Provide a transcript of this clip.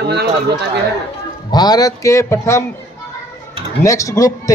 भारत के प्रथम next group.